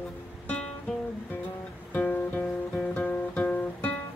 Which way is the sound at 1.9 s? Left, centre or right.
Left.